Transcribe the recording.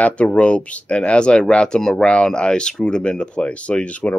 The ropes, and as I wrapped them around, I screwed them into place. So you just want to